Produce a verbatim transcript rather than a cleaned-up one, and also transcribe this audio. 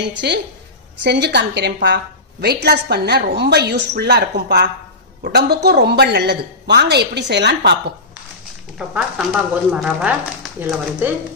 செஞ்சு செஞ்சு காமிக்கிறேன்ப்பா. Weight loss பண்ண ரொம்ப யூஸ்ஃபுல்லாக இருக்கும்பா, உடம்புக்கும் ரொம்ப நல்லது. வாங்க எப்படி செய்யலான்னு பார்ப்போம். இப்போப்பா சம்பா கோதுமை ரவை இதில் வந்து.